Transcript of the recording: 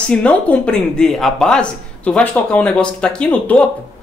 Se não compreender a base, tu vais tocar um negócio que está aqui no topo.